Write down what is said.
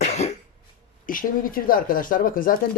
İşlemi bitirdi arkadaşlar. Bakın zaten.